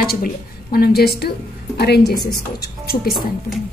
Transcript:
మనం just arrange చేసేసుకోవచ్చు. చూపిస్తాను ఇప్పుడు.